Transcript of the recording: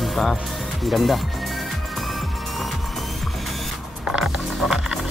Ang taas. Ang ganda.